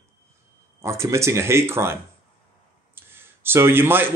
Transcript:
are committing a hate crime. So you might